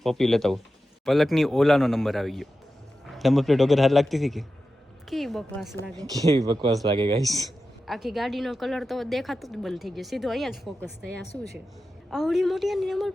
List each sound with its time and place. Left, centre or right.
0.0 s speech: centre
6.4 s speech: centre
7.9 s speech: centre
12.1 s speech: centre